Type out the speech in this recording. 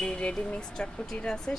Ready mix চটপটিটা আছে।